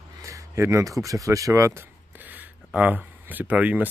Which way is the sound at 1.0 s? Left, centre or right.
Right.